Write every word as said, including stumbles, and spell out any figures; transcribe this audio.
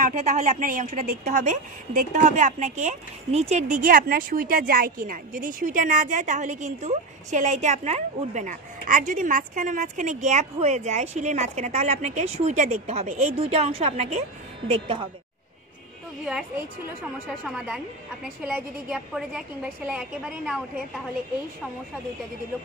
ওঠে তাহলে আপনার এই অংশটা দেখতে হবে। দেখতে হবে আপনাকে নিচের দিকে আপনার সুইটা যায় কিনা। যদি সুইটা না যায় তাহলে কিন্তু সেলাইটা আপনার উঠবে না। আর যদি মাঝখানে মাঝখানে গ্যাপ হয়ে যায় শিলের মাঝখানে, তাহলে আপনাকে সুইটা দেখতে হবে। এই দুইটা অংশ আপনাকে দেখতে হবে। তো ভিউয়ার্স, এই ছিল সমস্যার সমাধান। আপনার সেলাই যদি গ্যাপ পড়ে যায় কিংবা সেলাই একেবারেই না ওঠে, তাহলে এই সমস্যা দুইটা যদি লক্ষ্য